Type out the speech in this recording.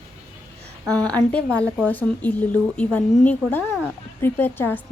అంటే వాళ్ళ కోసం ఇల్లులు ఇవన్నీ కూడా ప్రిపేర్ చేస్తున్నారు.